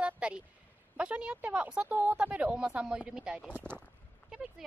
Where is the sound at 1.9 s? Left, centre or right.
Right; by 3.5 s centre.